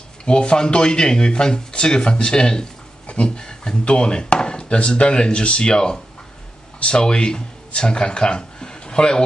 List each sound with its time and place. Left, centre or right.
0.2 s speech: left
3.1 s a sound: left
3.3 s speech: left